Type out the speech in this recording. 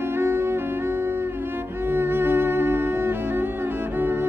(no speech)